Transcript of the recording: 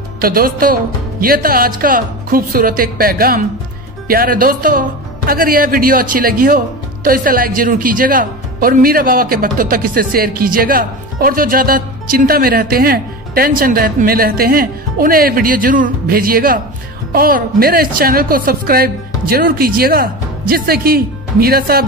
तो दोस्तों, ये था आज का खूबसूरत एक पैगाम। प्यारे दोस्तों, अगर यह वीडियो अच्छी लगी हो तो इसे लाइक जरूर कीजिएगा और मीरा बाबा के भक्तों तक इसे शेयर कीजिएगा। और जो ज्यादा चिंता में रहते हैं, टेंशन में रहते हैं, उन्हें ये वीडियो जरूर भेजिएगा। और मेरे इस चैनल को सब्सक्राइब जरूर कीजिएगा, जिससे कि मीरा साहब।